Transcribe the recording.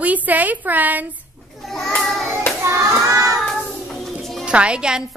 We say, friends. Try again.